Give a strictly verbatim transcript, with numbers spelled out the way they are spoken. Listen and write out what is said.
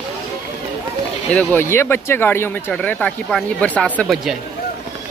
ये देखो, ये बच्चे गाड़ियों में चढ़ रहे हैं ताकि पानी बरसात से बच जाए।